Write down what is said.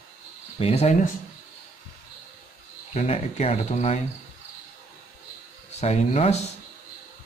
මේ ඉන්නේ sin inverse. ඍණ 1 යට 3යි sin inverse.